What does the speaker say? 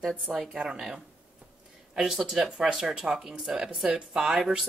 That's like, I don't know. I just looked it up before I started talking, so episode 5 or so.